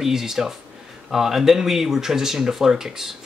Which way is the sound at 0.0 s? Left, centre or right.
Centre.